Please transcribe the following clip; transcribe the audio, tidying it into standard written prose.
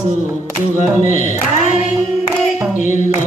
Sukchugame. Ilo.